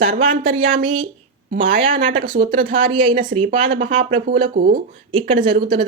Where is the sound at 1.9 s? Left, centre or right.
Right.